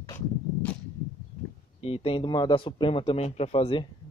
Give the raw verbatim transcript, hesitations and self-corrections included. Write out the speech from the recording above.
E tem uma da Suprema também pra fazer.